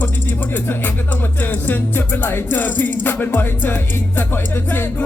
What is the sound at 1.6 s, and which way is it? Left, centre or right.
Music, left.